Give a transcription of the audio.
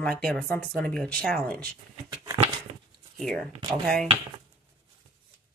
Like that, or something's going to be a challenge here, okay?